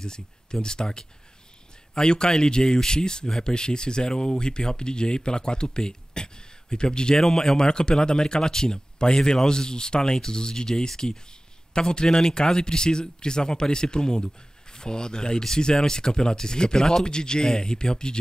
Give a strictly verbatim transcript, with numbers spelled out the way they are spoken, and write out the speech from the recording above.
Assim, tem um destaque. Aí o K L J e o X, o Rapper X, fizeram o Hip Hop D J pela quatro P. O Hip Hop D J era o, é o maior campeonato da América Latina, para revelar os, os talentos dos D Js que estavam treinando em casa e precisa, precisavam aparecer pro mundo. Foda. E aí eles fizeram esse campeonato. Esse campeonato Hip Hop D J. É, Hip Hop D J.